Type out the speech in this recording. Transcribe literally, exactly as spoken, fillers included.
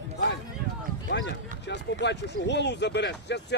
Ваня, Ваня, зараз побачу, що голову забереш. Зараз.